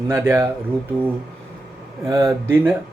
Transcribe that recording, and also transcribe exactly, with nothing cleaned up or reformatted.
नद्या, ऋतू, दिन.